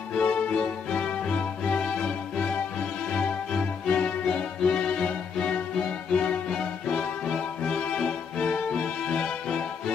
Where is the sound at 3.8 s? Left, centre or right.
Left.